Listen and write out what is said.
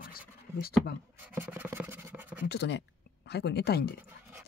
ウエストバン。ちょっとね、早く寝たいんで。